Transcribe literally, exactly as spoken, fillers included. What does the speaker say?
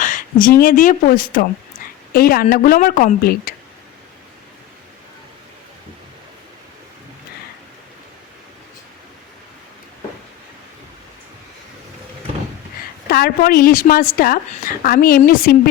ঝিঙে দিয়ে পোস্ত। এই রান্নাগুলো আমার কমপ্লিট। তারপর ইলিশ মাছটা আমি এমনি সিম্পল।